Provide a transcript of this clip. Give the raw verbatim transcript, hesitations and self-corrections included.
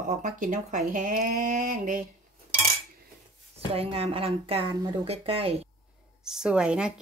ออกมากินน้ำข่อยแห้งเด้ สวยงามอลังการมาดูใกล้ๆ สวยน่า